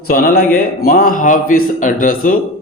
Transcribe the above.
So అలాగే మా office address.